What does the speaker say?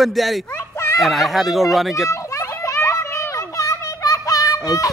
Daddy. And I had to go run and get. Okay.